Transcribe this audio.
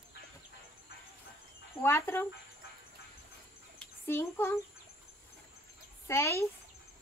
4, 5, 6.